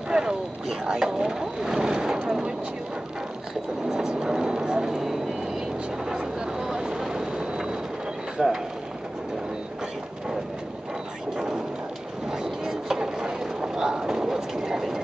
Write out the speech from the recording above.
Pero yeah, ay, no, se cargó el chivo. El chivo se cargó bastante. Ja. Ay, qué linda. Ay, Sí, el chivo sí. Ah, vos qué tal.